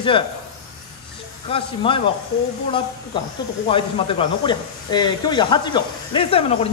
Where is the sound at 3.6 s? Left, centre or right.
Centre.